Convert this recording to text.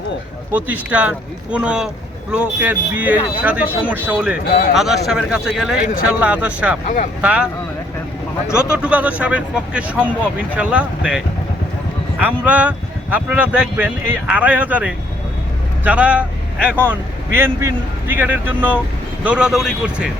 প্রতিষ্ঠান, কোনো লোকের বিয়ে শাদীর সমস্যা হলে আজাদ সাহেবের কাছে গেলে ইনশাল্লাহ আজাদ সাহেব তা যতটুকু আজাদ সাহেবের পক্ষে সম্ভব ইনশাল্লাহ দেয়। আপনারা দেখবেন এই 2500-এ যারা এখন বিএনপি টিকিটের জন্য দৌড়াদৌড়ি করছে।